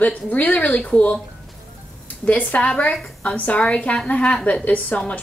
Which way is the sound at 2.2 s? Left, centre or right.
Left.